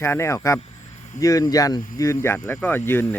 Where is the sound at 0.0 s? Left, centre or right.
Left.